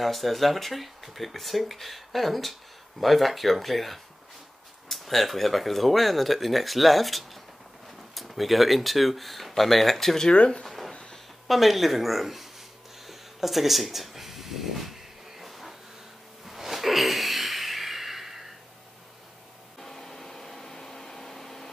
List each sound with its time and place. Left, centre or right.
0.0 s speech: centre
10.3 s speech: left
10.6 s a sound: centre
10.9 s a sound: centre
11.4 s speech: centre
13.0 s a sound: centre
15.3 s vehicle: centre
16.4 s snort: centre
19.8 s vacuum cleaner: centre